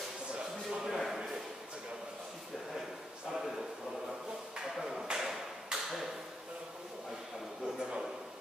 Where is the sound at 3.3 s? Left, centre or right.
Centre.